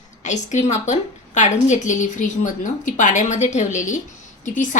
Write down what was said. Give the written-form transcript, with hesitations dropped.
Ice cream आपण काढून घेतलेली फ्रीजमधनं, ती पाण्यामध्ये ठेवलेली की ती.